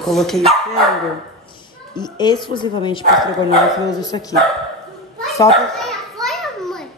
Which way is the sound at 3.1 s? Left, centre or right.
Centre.